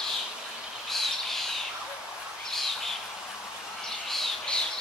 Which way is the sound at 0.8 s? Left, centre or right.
Centre.